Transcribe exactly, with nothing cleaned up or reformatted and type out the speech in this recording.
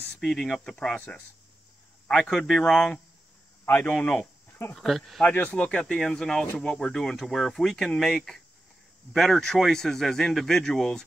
Speeding up the process. I could be wrong. I don't know. Okay. I just look at the ins and outs of what we're doing to where if we can make better choices as individuals.